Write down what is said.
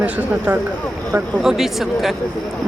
Щось не так. Так. Обіцянка.